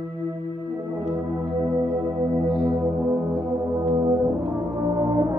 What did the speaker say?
(no speech)